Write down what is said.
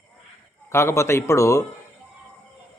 కాకపోతే ఇప్పుడు.